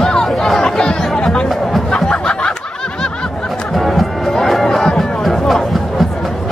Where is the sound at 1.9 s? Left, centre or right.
Left.